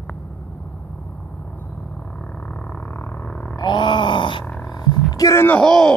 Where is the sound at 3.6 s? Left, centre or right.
Left.